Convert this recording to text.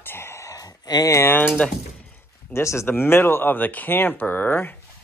And this is the middle of the camper.